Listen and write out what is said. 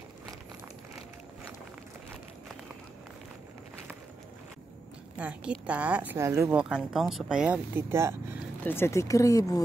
Nah, kita selalu bawa kantong supaya tidak terjadi keributan.